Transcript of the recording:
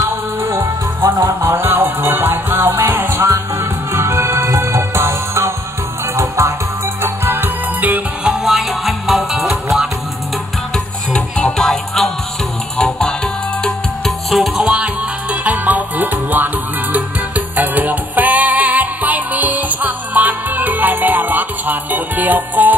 พอนอนเมาเหล้าอยู่ปลายเท้าแม่ฉัน ดื่มเข้าไปเอา เข้าไป ดื่มเข้าไว้ให้เมาทุกวัน สูบเข้าไปเอาสูบเข้าไป สูบเข้าไว้ให้เมาทุกวัน แต่เรื่องแฟนไม่มีช่างมันให้แม่รักฉันคนเดียวก็